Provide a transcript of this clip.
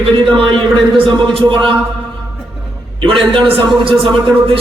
വിപരീതമായി ഇവിടെ എന്ത് സംഭവിച്ചു പറ? ഇവിടെ എന്താണ് സംഭവിച്ചത്? സമരത്തിന്?